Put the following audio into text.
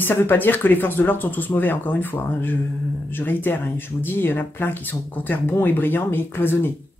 Ça ne veut pas dire que les forces de l'ordre sont tous mauvais, encore une fois. Hein. Je réitère, hein, je vous dis, il y en a plein qui sont au contraire bons et brillants, mais cloisonnés.